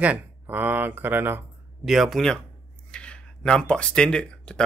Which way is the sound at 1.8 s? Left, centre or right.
Centre.